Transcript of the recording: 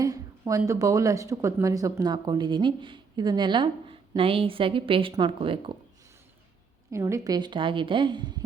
ಒಂದು ಬೌಲಷ್ಟು ಕೊತ್ತಂಬರಿ ಸೊಪ್ಪನ್ನ ಹಾಕ್ಕೊಂಡಿದ್ದೀನಿ. ಇದನ್ನೆಲ್ಲ ನೈಸಾಗಿ ಪೇಸ್ಟ್ ಮಾಡ್ಕೋಬೇಕು. ನೋಡಿ, ಪೇಸ್ಟ್ ಆಗಿದೆ.